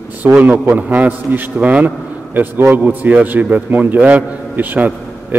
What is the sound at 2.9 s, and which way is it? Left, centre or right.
A man's voice, right.